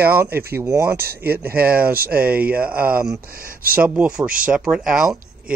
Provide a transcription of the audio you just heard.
Out if you want. It has a subwoofer separate out.